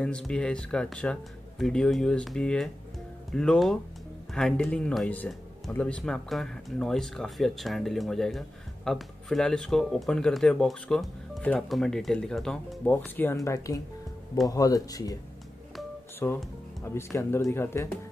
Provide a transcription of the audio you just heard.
भी है इसका अच्छा, वीडियो USB है, लो हैंडलिंग नॉइज़ है, मतलब इसमें आपका नॉइज़ काफ़ी अच्छा हैंडलिंग हो जाएगा। अब फ़िलहाल इसको ओपन करते हैं बॉक्स को, फिर आपको मैं डिटेल दिखाता हूँ। बॉक्स की अनपैकिंग बहुत अच्छी है। सो अब इसके अंदर दिखाते हैं।